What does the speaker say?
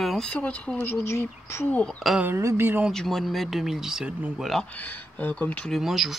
On se retrouve aujourd'hui pour le bilan du mois de mai 2017. Donc voilà, comme tous les mois, je vous